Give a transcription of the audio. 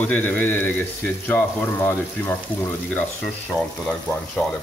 Potete vedere che si è già formato il primo accumulo di grasso sciolto dal guanciale.